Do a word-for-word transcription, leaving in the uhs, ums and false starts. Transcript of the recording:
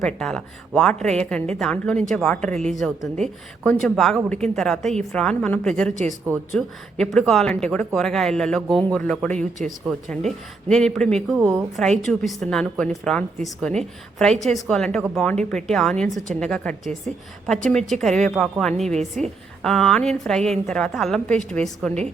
పెట్టాలి. వాటర్ వేయకండి, దాంట్లో నుంచే వాటర్ రిలీజ్ అవుతుంది. కొంచెం బాగా ఉడికిన తర్వాత ఈ ఫ్రాన్ మనం ప్రిజర్వ్ చేసుకోవచ్చు. ఎప్పుడు కావాలంటే కూడా కూరగాయలలో, గోంగూరలో కూడా యూజ్ చేసుకోవచ్చు అండి. నేను ఇప్పుడు మీకు ఫ్రై చూపిస్తున్నాను. కొన్ని ఫ్రాన్ తీసుకొని ఫ్రై చేసుకోవాలంటే ఒక బాండీ పెట్టి ఆనియన్స్ చిన్నగా కట్ చేసి పచ్చిమిర్చి, కరివేపాకు అన్నీ వేసి, ఆనియన్ ఫ్రై అయిన తర్వాత అల్లం పేస్ట్ వేసుకోండి.